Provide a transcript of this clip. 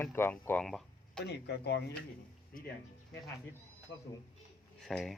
มันกองบ่ ตัวนี้ก็กองอยู่ที่นี่สีแดงเมตร50ความสูง ใส่